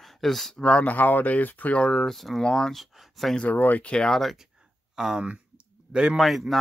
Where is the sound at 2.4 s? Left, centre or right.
Centre.